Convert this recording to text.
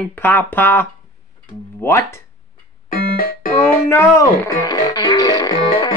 Papa. What? Oh no!